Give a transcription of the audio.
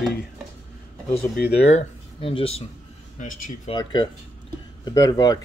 Those will be there, and just some nice cheap vodka. The better vodka.